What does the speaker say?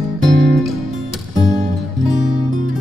(no speech)